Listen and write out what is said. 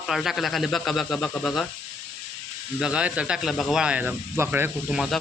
टाकला खाली, बघा बघा बघा बघा बघा, इथं टाकला बघा वळायला बकळ्या तुम्हाला.